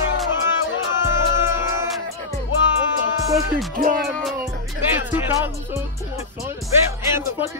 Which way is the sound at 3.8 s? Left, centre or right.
Right.